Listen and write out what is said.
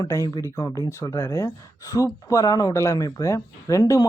Time பிடிக்கும் அப்படின்னு சொல்கிறாரு. சூப்பரான உடலமைப்பு. 2.